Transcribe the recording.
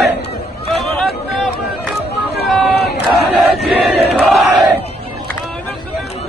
ثورتنا ضد الطغيان، إحنا الجيل الواعي.